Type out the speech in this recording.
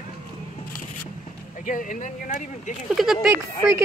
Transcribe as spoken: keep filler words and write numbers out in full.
I get, and then you're not even digging. Look at the big freaking.